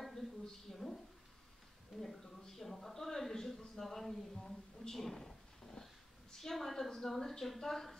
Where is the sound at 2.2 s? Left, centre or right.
Centre.